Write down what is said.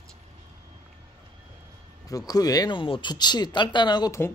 그리고 그 외에는 뭐 좋지, 단단하고.